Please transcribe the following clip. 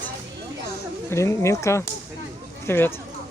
Блин, Милка, привет.